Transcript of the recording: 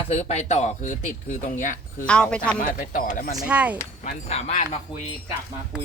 ซื้อไปต่อคือติดคือตรงเนี้ยคือ เอาไปทำ สามารถไปต่อแล้วมันไม่ ใช่ มันสามารถมาคุยกลับมาคุย